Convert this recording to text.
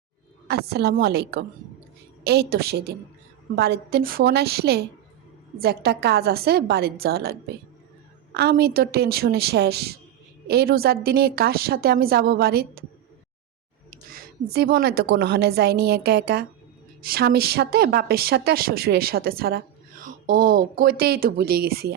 আসসালামু আলাইকুম। এই তো সেদিন বাড়ির দিন ফোন আসলে যে একটা কাজ আছে, বাড়ির যাওয়া লাগবে। আমি তো টেনশনে শেষ। এই রোজার দিনে কার সাথে আমি যাব বাড়িত? জীবনে তো কোনো হনে যাইনি একা একা, স্বামীর সাথে, বাপের সাথে আর শ্বশুরের সাথে ছাড়া। ও কইতেই তো ভুলে গেছি।